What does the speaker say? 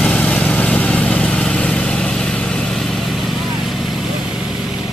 (no speech)